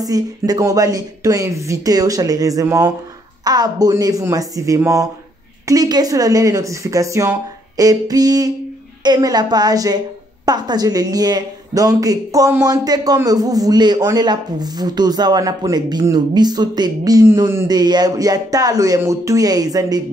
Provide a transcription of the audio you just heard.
Ndeko mobali, to invité yo chaleureusement, abonnez-vous massivement, cliquez sur le lien de notification et puis aimez la page, partagez le lien, donc commentez comme vous voulez. On est là pour vous. Toza wana mpona bino, biso te, bino nde ya talo ya motuya eza nde.